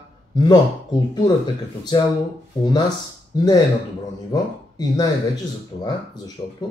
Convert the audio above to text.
Но културата като цяло у нас не е на добро ниво и най-вече за това, защото